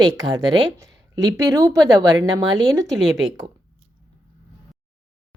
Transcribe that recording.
ಬೇಕಾದರೆ ಲಿಪಿರೂಪದ ವರ್ಣಮಾಲೆಯನ್ನು ತಿಳಿಯಬೇಕು.